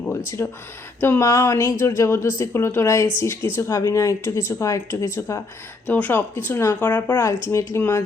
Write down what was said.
বলছিল। তো মা অনেক জোর জবরদস্তি করলো, তোরা এসছিস কিছু খাবি না, একটু কিছু খা, একটু কিছু খা। তো সব কিছু না করার পর আলটিমেটলি মা।